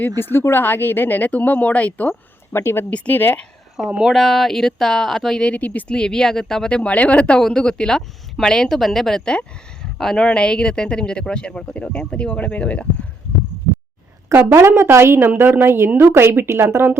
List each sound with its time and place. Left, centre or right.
0.2 s speech: left
2.5 s speech: left
2.9 s speech: left
3.8 s speech: centre
4.1 s speech: centre
5.4 s speech: centre
14.6 s a woman's voice: right